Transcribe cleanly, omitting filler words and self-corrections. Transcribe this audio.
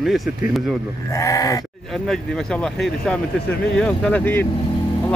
160 مزود له. النجدي ما شاء الله حيلي سامي 930. الله.